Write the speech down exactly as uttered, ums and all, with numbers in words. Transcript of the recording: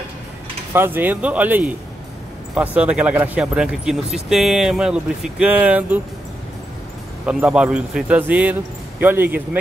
Fazendo, olha aí. Passando aquela graxinha branca aqui no sistema, lubrificando, para não dar barulho no freio traseiro. E olha aí, como é